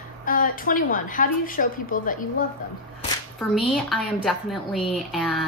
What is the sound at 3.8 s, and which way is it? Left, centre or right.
A woman's voice, centre.